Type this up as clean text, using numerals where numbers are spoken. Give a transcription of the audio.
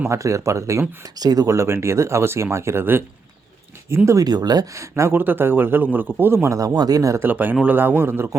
மாற்று ஏற்பாடுகளையும் செய்து கொள்ள வேண்டியது அவசியமாகிறது. இந்த வீடியோவில் நான் கொடுத்த தகவல்கள் உங்களுக்கு போதுமானதாகவும் அதே நேரத்தில் பயனுள்ளதாகவும் இருந்திருக்கும்.